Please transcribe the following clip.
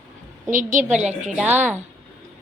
ನಿದ್ದೆ ಬರತ್ತಿದಾ?